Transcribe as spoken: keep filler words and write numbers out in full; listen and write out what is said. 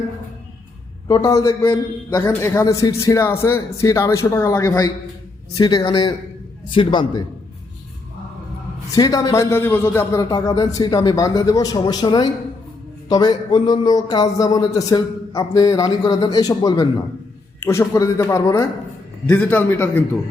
Total দেখবেন। দেখেন এখানে সিট ছিঁড়া আছে, সিট আড়াইশো টাকা লাগে ভাই সিট, এখানে সিট বাঁধতে। সিট আমি বাঁধা দিব, যদি আপনারা টাকা দেন সিট আমি বাঁধা দেবো, সমস্যা নাই। তবে অন্য অন্য কাজ যেমন হচ্ছে সেলফ আপনি রানিং করে দেন, এইসব বলবেন না, ওইসব করে দিতে পারবো না। ডিজিটাল মিটার কিন্তু।